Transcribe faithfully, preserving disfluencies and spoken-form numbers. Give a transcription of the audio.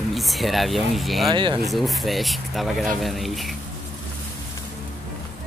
O miserável é um gênio. Aí, usou o flash que tava gravando aí.